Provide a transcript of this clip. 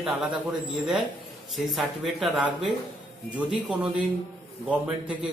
আলাদা করে দিয়ে দেয়, সেই সার্টিফিকেটটা রাখবে। যদি কোনোদিন গভর্নমেন্ট থেকে।